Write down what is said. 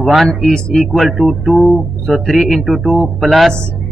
1 is equal to 2, so 3 into 2 plus.